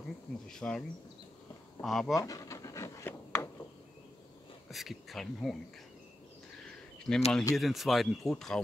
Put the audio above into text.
Muss ich sagen. Aber es gibt keinen Honig. Ich nehme mal hier den zweiten Brutraum.